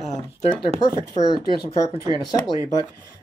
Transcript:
They're perfect for doing some carpentry and assembly, but